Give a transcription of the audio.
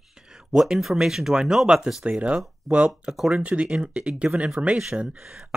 What information do I know about this theta? Well, according to the given information,